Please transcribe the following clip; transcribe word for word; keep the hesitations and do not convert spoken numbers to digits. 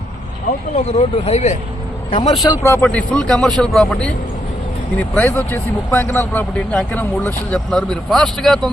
అవతల ఒక road highway commercial property full commercial property దీని ప్రైస్ వచ్చేసి ముప్పై అంకణాల ప్రాపర్టీ అంటే అంకణం మూడు లక్షలు చెప్తున్నారు మీరు ఫాస్ట్ గా.